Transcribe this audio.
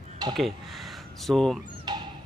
Okay, so.